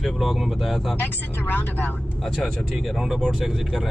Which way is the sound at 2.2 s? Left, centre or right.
Centre.